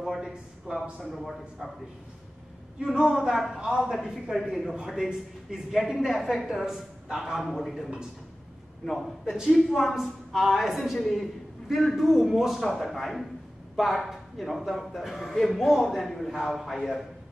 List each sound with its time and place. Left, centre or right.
0.2 s speech: centre
1.0 s a man's voice: centre
2.8 s a man's voice: centre